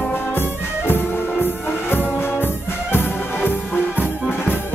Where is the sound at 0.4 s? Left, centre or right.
Left.